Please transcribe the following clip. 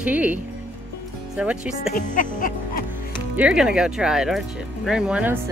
Tea. Is that what you say? You're going to go try it, aren't you? Room 106.